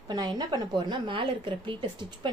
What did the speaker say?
இப்போ நான் என்ன பண்ண போறேன்னா மேலே இருக்கிற ப்ளீட்டை ஸ்டிச் பண்ணி.